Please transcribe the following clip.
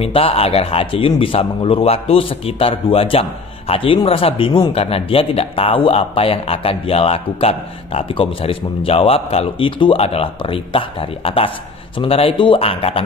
Minta agar Ha Chae-yoon bisa mengulur waktu sekitar 2 jam. Ha Chae-yoon merasa bingung karena dia tidak tahu apa yang akan dia lakukan. Tapi komisaris menjawab kalau itu adalah perintah dari atas. Sementara itu, Angkatan